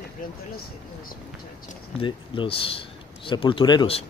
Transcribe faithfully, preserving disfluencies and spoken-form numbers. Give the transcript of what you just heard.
De pronto los, los muchachos. De los sepultureros.